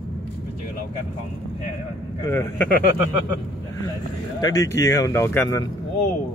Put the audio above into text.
ไปเจอเรากันของแท้เลย เออ จักดีกรีครับ มันเดากันมัน โอ้